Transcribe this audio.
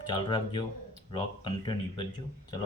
ચાલુ રાખજો, vlog continue કરજો. ચલો.